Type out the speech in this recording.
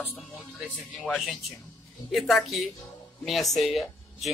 Gosto muito desse vinho argentino. E tá aqui minha ceia de